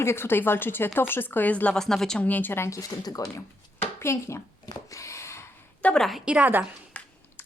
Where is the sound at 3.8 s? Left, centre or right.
Left.